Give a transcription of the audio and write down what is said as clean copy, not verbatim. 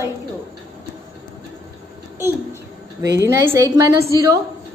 8. Very nice. 8 minus 0?